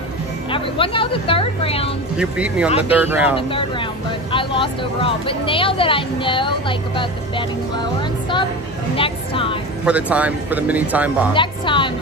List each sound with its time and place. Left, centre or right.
0.5 s speech: centre
2.1 s speech: centre
3.3 s speech: centre
9.8 s speech: centre
11.3 s speech: centre